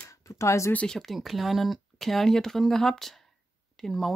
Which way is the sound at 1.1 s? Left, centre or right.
Centre.